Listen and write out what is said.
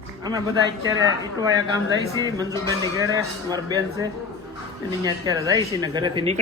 અમે બધા અત્યારે ઇટવાયા ગામ જાય છીએ મંજુબેનની ઘરે. મારા બેન છે, એને અહીંયા અત્યારે જાય છે ને ઘરેથી નીકળી.